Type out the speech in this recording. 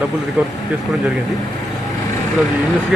డబ్బులు రికవర్ చేసుకోవడం జరిగింది. ఇప్పుడు అది.